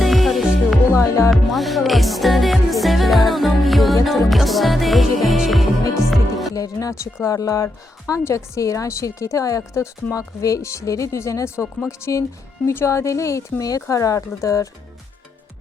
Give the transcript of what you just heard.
Karıştığı olaylar markalarını olumsuz etkiler ve yatırımcılar projeden çekilmek istediklerini açıklarlar. Ancak Seyran şirketi ayakta tutmak ve işleri düzene sokmak için mücadele etmeye kararlıdır.